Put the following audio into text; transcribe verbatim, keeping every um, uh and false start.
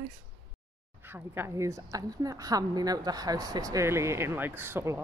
Nice. Hi guys, I haven't been out of the house this early in like so long.